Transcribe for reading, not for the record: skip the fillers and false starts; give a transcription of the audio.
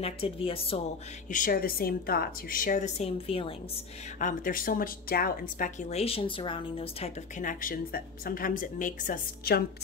Connected via soul. You share the same thoughts. You share the same feelings. But there's so much doubt and speculation surrounding those type of connections that sometimes it makes us jump.